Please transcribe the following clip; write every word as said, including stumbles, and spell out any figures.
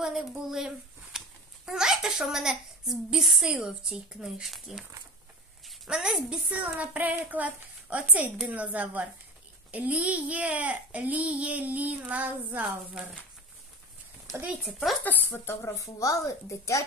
Вони були. Знаєте, що мене збісило в цій книжці? Мене збісило, наприклад, оцей динозавр. Ліє... Лієлінозавр. Подивіться, просто сфотографували дитячу.